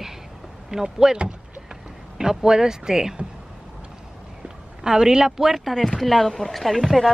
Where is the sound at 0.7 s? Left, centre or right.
Centre.